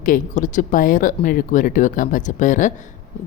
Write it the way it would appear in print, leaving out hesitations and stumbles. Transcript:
Okay, കുറച്ച് പയർ മെഴുക്ക് പുരട്ടി വെക്കാം. പച്ചപ്പയർ.